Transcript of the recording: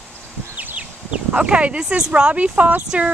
Okay, this is Robbie Foster.